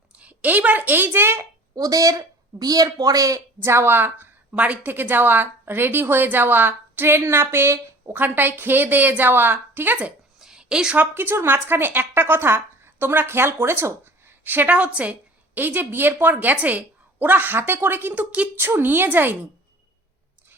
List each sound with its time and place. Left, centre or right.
0.1 s a woman's voice: right
1.7 s speech: right
3.6 s a woman's voice: right
4.5 s a woman's voice: right
4.9 s a woman's voice: right
8.1 s a woman's voice: right
10.4 s a sound: centre
10.9 s a woman's voice: right
14.8 s a woman's voice: right
15.5 s a woman's voice: right
18.1 s a woman's voice: right
18.5 s a woman's voice: right